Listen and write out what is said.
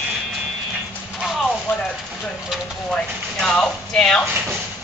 Oh, what a good little boy. No, down.